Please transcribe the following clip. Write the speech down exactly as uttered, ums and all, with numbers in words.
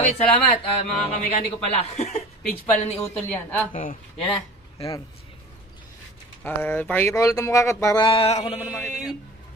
Wait, salamat. Ah, mga kamekaniko pala. Page pala ni Utol yan. Ah, Oh, yan na. Ayan. Ah, pakikita ulit ang mukha ko para ako naman makita niya.